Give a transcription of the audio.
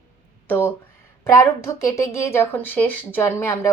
তো প্রারব্ধ কেটে গিয়ে যখন শেষ জন্মে আমরা